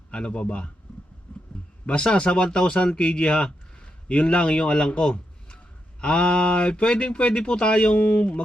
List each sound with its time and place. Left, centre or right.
0.1 s speech: left
0.9 s a sound: left
1.9 s speech: left
7.9 s speech: left
8.2 s music: left